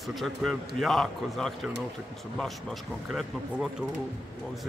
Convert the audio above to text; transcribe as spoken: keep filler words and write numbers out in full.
Očekuje jako zahtevna utakmica, baš, baš konkretno, pogotovo u obzir.